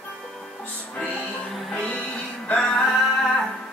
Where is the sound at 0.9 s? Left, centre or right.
Left.